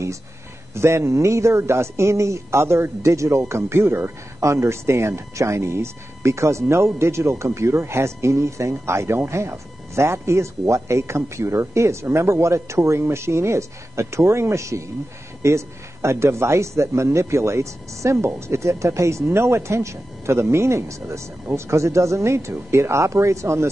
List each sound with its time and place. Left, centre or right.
0.7 s a man's voice: right